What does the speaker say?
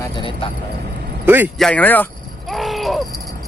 น่าจะได้ตัดเลย เฮ้ย ใหญ่ขนาดนี้เหรอ?